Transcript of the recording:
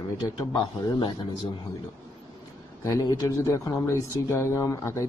এটা একটা বাফারের মেকানিজম হইল। তাহলে এটার যদি এখন আমরা স্টিক ডায়াগ্রাম আঁকাই।